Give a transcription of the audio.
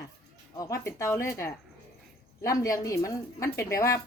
ออกมาเป็นเต่าเลยกะ ลำเลียงนี่มันเป็นแบบว่า